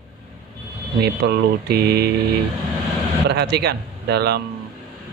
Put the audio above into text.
Ini perlu diperhatikan dalam.